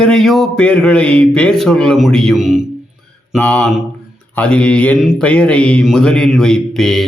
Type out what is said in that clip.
எத்தனையோ பேர்களை பேர் சொல்ல முடியும். நான் அதில் என் பெயரை முதலில் வைப்பேன்.